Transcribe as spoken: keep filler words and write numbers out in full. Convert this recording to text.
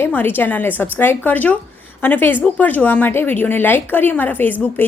મારી ચેનલને સબસ્ક્રાઈબ કરજો અને ફેસબુક પર જોવા માટે વિડીયોને લાઇક કરી અમારા ફેસબુક પેજ.